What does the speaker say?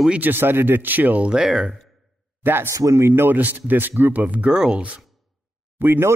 We decided to chill there. That's when we noticed this group of girls. We